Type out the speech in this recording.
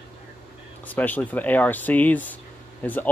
Especially for the ARCs. His